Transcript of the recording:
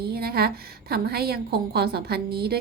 นะคะทำให้ยังคงความสัมพันธ์นี้ด้วย